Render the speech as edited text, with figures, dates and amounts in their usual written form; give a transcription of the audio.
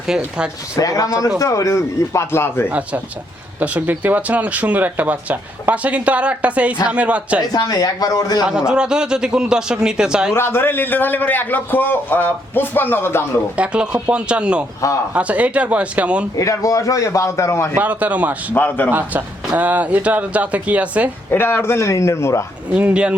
থাক, ছোট বাচ্চা ল্যাংড়া মানুষ তো, ওই পাতলা আছে। আচ্ছা আচ্ছা, দর্শক দেখতে পাচ্ছেন অনেক সুন্দর একটা বাচ্চা। পাশে কিন্তু আরো একটা আছে, এই সামের বাচ্চা। এই সামনে একবার অরিজিনাল। আচ্ছা, জোড়া ধরে যদি কোনো দর্শক নিতে চায়? জোড়া ধরে নিতে তাহলে পরে 1,55,000 দাম নেবো। 1,55,000। হ্যাঁ। আচ্ছা, এইটার বয়স কেমন? এটার বয়স হয় 12-13 মাস। 12-13 মাস। 12-13 মাস। আচ্ছা, এটার জাতে কি আছে? এটা অরিজিনাল ইন্ডিয়ান মুরা। ইন্ডিয়ান।